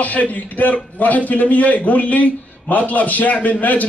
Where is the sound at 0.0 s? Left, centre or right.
Left.